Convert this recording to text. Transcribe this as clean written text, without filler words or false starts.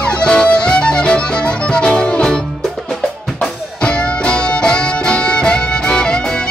(no speech)